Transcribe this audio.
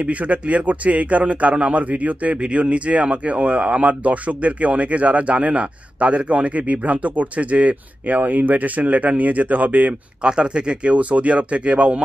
বিষয়টা ক্লিয়ার করছি এই কারণে, কারণ আমার ভিডিওর নিচে আমাকে আমার দর্শকদেরকে অনেকে যারা জানে না তাদেরকে অনেকে বিভ্রান্ত করছে যে ইনভাইটেশন লেটার নিয়ে যেতে হবে কাতার থেকে, কেউ সৌদি আরব থেকে বা ওমান।